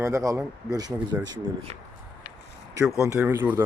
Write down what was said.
Kalın. Görüşmek üzere şimdilik. Çöp konteynerimiz burada.